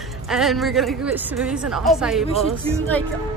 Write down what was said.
And we're gonna go get smoothies and acai bowls. We should do like